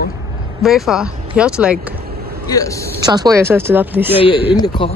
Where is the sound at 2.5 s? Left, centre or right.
Centre.